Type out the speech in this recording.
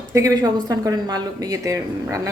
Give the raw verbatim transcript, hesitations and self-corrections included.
থেকে বেশি অবস্থান করেন মা ইয়েতে রান্না।